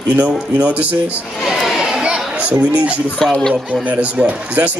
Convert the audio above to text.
You know what this is? So we need you to follow up on that as well. 'Cause that's